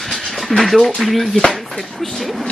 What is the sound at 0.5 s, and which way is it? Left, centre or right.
Speech, centre.